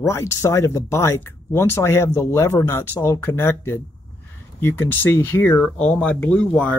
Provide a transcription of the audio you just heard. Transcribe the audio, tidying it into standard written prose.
Right side of the bike, once I have the lever nuts all connected, you can see here all my blue wire.